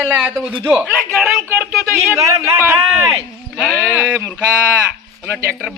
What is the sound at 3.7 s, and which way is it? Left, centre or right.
Speech, centre.